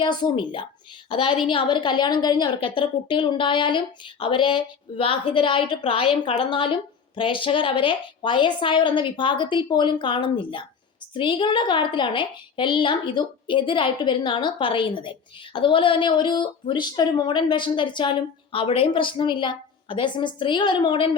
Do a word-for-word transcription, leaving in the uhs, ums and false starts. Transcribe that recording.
വ്യത്യാസവുമില്ല. അതായത് ഇനി അവർ കല്യാണം കഴിഞ്ഞ് അവർക്ക് എത്ര കുട്ടികൾ ഉണ്ടായാലും, അവരെ വിവാഹിതരായിട്ട് പ്രായം കടന്നാലും പ്രേക്ഷകർ അവരെ വയസ്സായവർ എന്ന വിഭാഗത്തിൽ പോലും കാണുന്നില്ല. സ്ത്രീകളുടെ കാര്യത്തിലാണ് എല്ലാം ഇത് എതിരായിട്ട് വരുന്നതാണ് പറയുന്നത്. അതുപോലെ തന്നെ ഒരു പുരുഷൻ ഒരു മോഡേൺ വേഷം ധരിച്ചാലും അവിടെയും പ്രശ്നമില്ല. അതേസമയം സ്ത്രീകൾ ഒരു മോഡേൺ.